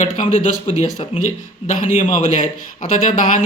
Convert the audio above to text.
घटकामध्ये दसपदी असतात, म्हणजे 10 नियमावली आहेत. आता त्या 10